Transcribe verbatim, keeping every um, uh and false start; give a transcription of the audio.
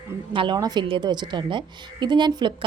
നല്ലോണം ഫില്ല് ചെയ്ത് വെച്ചിട്ടുണ്ട്. ഇത് ഞാൻ ഫ്ലിപ്കാർട്ട്.